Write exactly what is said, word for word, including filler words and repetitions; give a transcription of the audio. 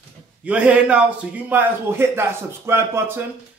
You're here now, so you might as well hit that subscribe button.